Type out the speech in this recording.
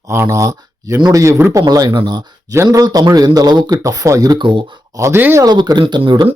ஆனால் என்னுடைய விருப்பமெல்லாம் என்னென்னா, ஜென்ரல் தமிழ் எந்த அளவுக்கு டஃப்பாக இருக்கோ அதே அளவு கடினத்தன்மையுடன்.